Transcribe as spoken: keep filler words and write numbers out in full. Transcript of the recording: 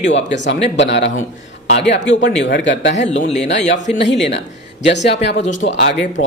Video आपके सामने बना रहा हूं। आगे आपके ऊपर निर्भर करता है लोन लेना या फिर नहीं लेना। जैसे आप यहाँ पर दोस्तों आगे।